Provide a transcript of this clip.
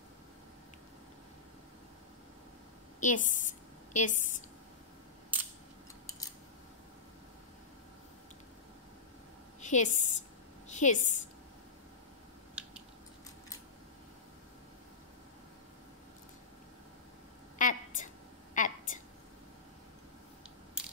Is, is. His, his. At, at.